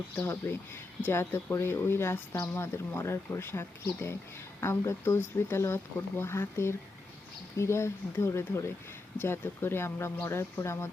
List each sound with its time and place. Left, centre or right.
0.4 s speech: left
9.1 s speech: left